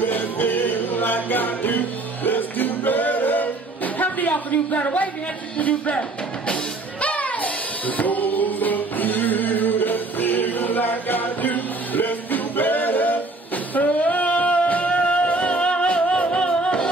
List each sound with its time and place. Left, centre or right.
0.0 s music: left
5.6 s speech: left
5.9 s music: left
13.7 s singing: left
16.2 s music: left